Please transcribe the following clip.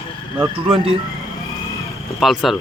না, 220। Pulsar.